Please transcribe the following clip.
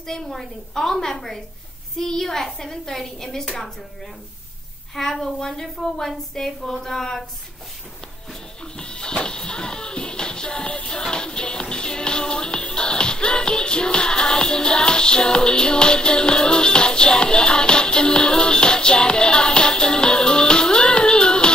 Tuesday morning, all members, see you at 7:30 in Miss Johnson's room. Have a wonderful Wednesday, Bulldogs. Look into my eyes and I'll show you with the moves like Jagger. I got the moves like Jagger. I got the moves.